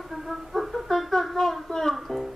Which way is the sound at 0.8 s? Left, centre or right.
Centre.